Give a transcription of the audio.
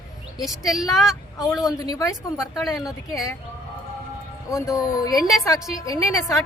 ಎಷ್ಟೆಲ್ಲ ಅವಳು ಒಂದು ನಿಭಾಯಿಸ್ಕೊಂಡ್ ಬರ್ತಾಳೆ ಅನ್ನೋದಕ್ಕೆ ಒಂದು ಎಣ್ಣೆ ಸಾಕ್ಷಿ, ಎಣ್ಣೆನೆ.